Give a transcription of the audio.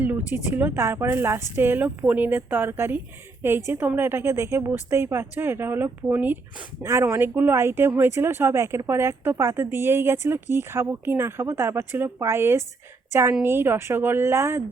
লুচি ছিল। তারপরে লাস্টে এলো পনিরের তরকারি। এই যে তোমরা এটাকে দেখে বুঝতেই পারছো এটা হলো পনির। আর অনেকগুলো আইটেম হয়েছিল, সব একের পর এক তো পাতে দিয়েই গেছিলো, কি খাবো কি না খাবো। তারপর ছিল পায়েস, চাটনি, রসগোল্লা।